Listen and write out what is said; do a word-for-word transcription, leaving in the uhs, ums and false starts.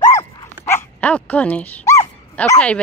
Oh, goodness. Okay,